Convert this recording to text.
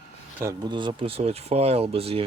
Так, буду записувати файл без.